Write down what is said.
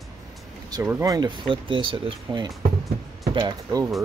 So we're going to flip this at this point back over.